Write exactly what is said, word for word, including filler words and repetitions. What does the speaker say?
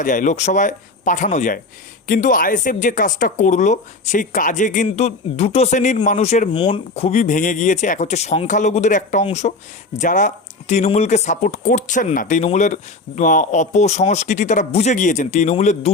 যায়, লোকসভায় পাঠানো যায়। কিন্তু আইএসএফ যে কাজটা করলো, সেই কাজে কিন্তু দুটো শ্রেণীর মানুষের মন খুবই ভেঙে গিয়েছে। এক হচ্ছে সংখ্যালঘুদের একটা অংশ, যারা তৃণমূলকে সাপোর্ট করছেন না, তৃণমূলের অপসংস্কৃতি তারা বুঝে গিয়েছেন, তৃণমূলের।